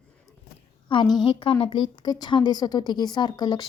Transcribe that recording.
आणि हे कानातले इतकं छान दिसत होते की सारखं लक्ष.